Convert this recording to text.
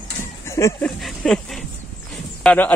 Ano.